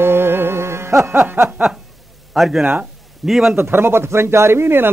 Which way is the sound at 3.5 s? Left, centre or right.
Right.